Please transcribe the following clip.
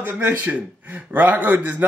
The mission. Rocco does not.